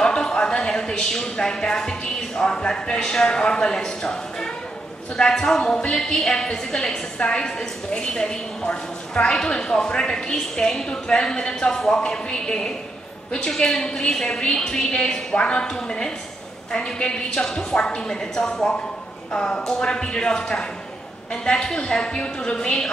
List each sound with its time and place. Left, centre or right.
0.0 s speech: centre